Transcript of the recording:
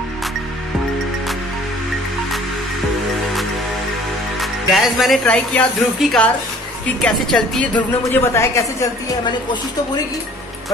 Guys मैंने try किया ध्रुव की कार कि कैसे चलती है, ध्रुव ने मुझे बताया कैसे चलती है, मैंने कोशिश तो पूरी की।